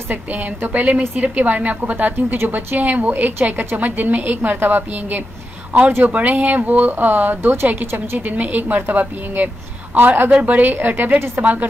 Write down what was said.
सकते हैं। तो पहले मैं सिरप के बारे में आपको बताती हूँ कि जो बच्चे हैं वो 1 चाय का चम्मच दिन में एक मरतबा पियेंगे और जो बड़े हैं वो 2 चाय के चमचे दिन में एक मरतबा पियेंगे। और अगर बड़े टैबलेट इस्तेमाल करते